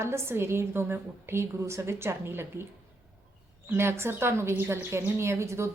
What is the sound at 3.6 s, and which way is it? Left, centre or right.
A woman's voice, right.